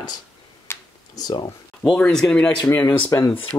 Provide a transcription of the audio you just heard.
So Wolverine's going to be next for me. I'm going to spend